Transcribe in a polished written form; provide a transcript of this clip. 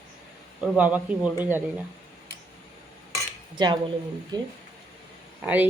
ওর বাবা কি বলবে জানি না, যা বলে বলকে। আর এই।